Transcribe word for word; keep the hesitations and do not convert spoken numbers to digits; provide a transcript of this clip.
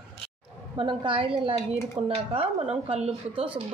మనం కాయలు ఇలా గీరుకున్నాక మనం కల్లుప్పుతో శుభ్రం.